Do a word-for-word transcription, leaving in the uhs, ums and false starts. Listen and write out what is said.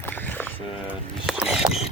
Це ліщина.